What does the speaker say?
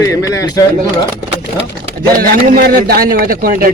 రంగు మారిన ధాన్యం అయితే కొనేటట్టు.